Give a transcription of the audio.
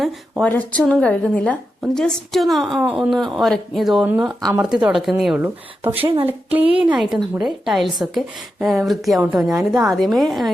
ഒരച്ചൊന്നും കഴുകുന്നില്ല, ഒന്ന് ജസ്റ്റ് ഒന്ന് ഇതൊന്ന് അമർത്തി തുടക്കുന്നേ ഉള്ളൂ. പക്ഷേ നല്ല ക്ലീൻ ആയിട്ട് നമ്മുടെ ടൈൽസൊക്കെ വൃത്തിയാവും കേട്ടോ. ഞാനിത് ആദ്യമേ